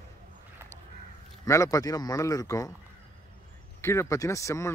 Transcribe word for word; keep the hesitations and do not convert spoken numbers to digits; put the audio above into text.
மேலே பார்த்தீங்கன்னா மணல் இருக்கும், கீழே பார்த்தீங்கன்னா செம்மண்.